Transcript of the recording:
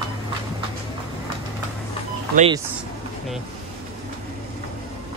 Lays nih.